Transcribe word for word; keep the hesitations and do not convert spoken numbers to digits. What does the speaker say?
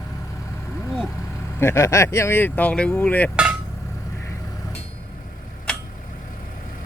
ยังไม่ตอกเลยวูเลย